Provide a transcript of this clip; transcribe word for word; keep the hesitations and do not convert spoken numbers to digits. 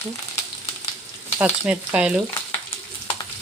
పచ్చిమిరపకాయలు.